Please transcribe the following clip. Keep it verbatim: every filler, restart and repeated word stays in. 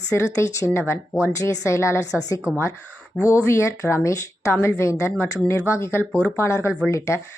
சிறுத்தை சின்னவன், ஒன்றிய செயலாளர் சசிகுமார், ஓவியர் ரமேஷ், தமிழ்வேந்தன் மற்றும் நிர்வாகிகள், பொறுப்பாளர்கள் உள்ளிட்ட.